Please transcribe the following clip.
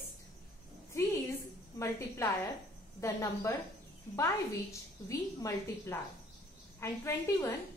3 is multiplier, the number by which we multiply, and 21